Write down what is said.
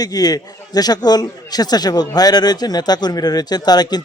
গিয়ে যে সকল স্বেচ্ছাসেবক ভাইরা রয়েছে, নেতাকর্মীরা রয়েছে, তারা কিন্তু।